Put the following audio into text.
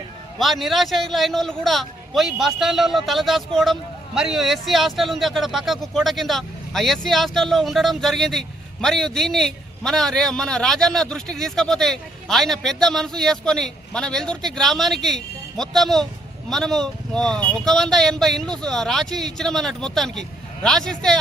వారి నిరాశ అయిన వాళ్ళు కూడా పోయి బస్ స్టాండ్లలో తలదాచుకోవడం, మరియు ఎస్సీ హాస్టల్ ఉంది అక్కడ పక్కకు కోట కింద, ఆ ఎస్సీ హాస్టల్లో ఉండడం జరిగింది. మరియు దీన్ని మన రాజన్న దృష్టికి తీసుకపోతే ఆయన పెద్ద మనసు చేసుకొని మన వెల్దుర్తి గ్రామానికి మొత్తము మనము 180 ఇండ్లు రాసి ఇచ్చినామన్నట్టు మొత్తానికి రాసిస్తే.